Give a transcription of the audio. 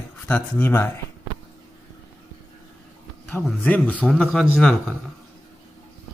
2つ2枚。多分全部そんな感じなのかな。